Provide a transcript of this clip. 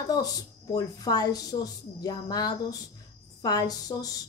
Por falsos llamados, falsos.